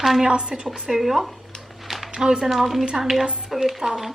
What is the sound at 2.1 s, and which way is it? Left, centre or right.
Speech, right.